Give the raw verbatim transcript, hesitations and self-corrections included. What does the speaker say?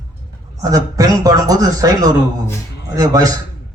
அந்த பெண் பாடும்போது சைடில் ஒரு அதே வாய்ஸ்.